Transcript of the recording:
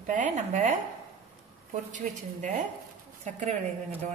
இப்போ நம்ம பொரிச்சு வச்சிருந்த சர்க்கரை வெள்ளைக்கிழங்கு.